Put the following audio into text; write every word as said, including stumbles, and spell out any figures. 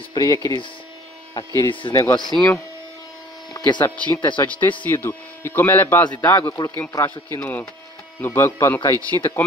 Spray aqueles, aqueles negocinho, porque essa tinta é só de tecido. E como ela é base d'água, eu coloquei um plástico aqui no, no banco para não cair tinta. Como